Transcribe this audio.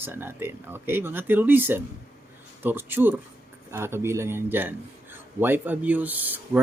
Natin. Okay, mga terrorism, torture, kabilang yan dyan. Wife abuse,